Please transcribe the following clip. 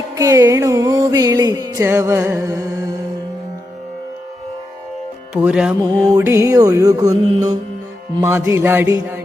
കേണു വിളിച്ചവർ. പുരമൂടിയൊഴുകുന്നു മതിലടി.